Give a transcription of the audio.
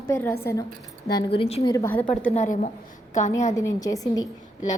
పేరు రాశాను. దాని గురించి మీరు బాధపడుతున్నారేమో, కానీ అది నేను చేసింది.